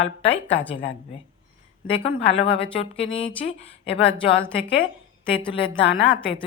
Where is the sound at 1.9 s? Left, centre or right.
Left.